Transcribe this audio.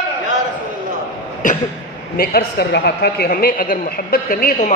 मैं अर्ज कर रहा था कि हमें अगर मोहब्बत करनी है तो।